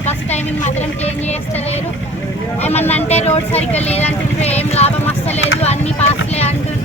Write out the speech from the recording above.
Bus timing మాత్రం change చేస్తలేరు. ఏమన్నా అంటే రోడ్ సరిగ్గా లేదంటుండ్రు, ఏం లాభం వస్తలేదు, అన్ని పాస్లే అంటుండ్రు.